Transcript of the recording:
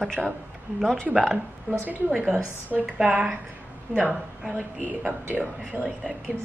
Touch up. Not too bad. Unless we do like a slick back. No, I like the updo. I feel like that gives